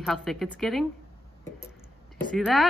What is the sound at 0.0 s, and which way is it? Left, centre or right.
Speech, centre.